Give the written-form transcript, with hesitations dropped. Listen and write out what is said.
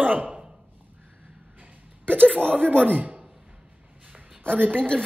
Pity for everybody. I dey pity.